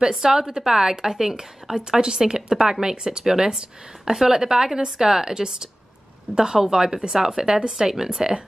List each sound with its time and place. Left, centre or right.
0.2 s speech: centre